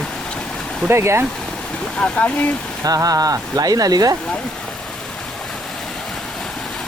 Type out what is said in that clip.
कुठे गँग? हा, लाईन आली का?